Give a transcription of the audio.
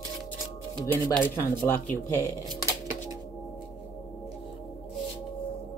If anybody trying to block your path.